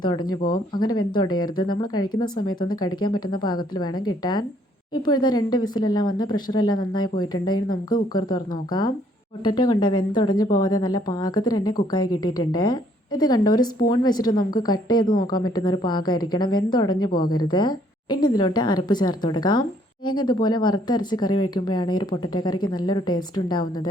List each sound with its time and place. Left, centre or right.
0.0 s a woman's voice: centre